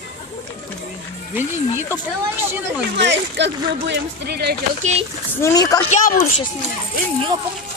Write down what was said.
왠지 니가 뻥 치는 건데. Как мы будем стрелять, окей? Сними, как я буду сейчас снимать. 왠지 니가 뻥.